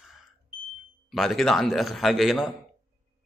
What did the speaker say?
بعد كده عندي آخر حاجة هنا.